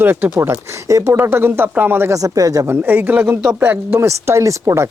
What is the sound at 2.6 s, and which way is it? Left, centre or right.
Speech, right.